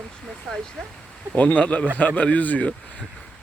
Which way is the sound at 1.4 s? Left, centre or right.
Left.